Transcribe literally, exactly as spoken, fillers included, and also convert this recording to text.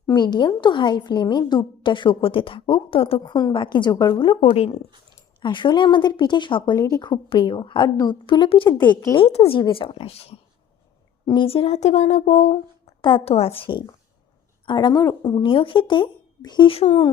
Medium to high ফ্লেমে দুধটা শুকোতে থাকুক, ততক্ষণ বাকি জোগাড়গুলো করে নিই। আসলে আমাদের পিঠে সকলেরই খুব প্রিয়, আর দুধ পুলো পিঠে দেখলেই তো জিভে জল আসে। নিজের হাতে বানাবো তা তো আছেই, আর আমার উনিও খেতে ভীষণ।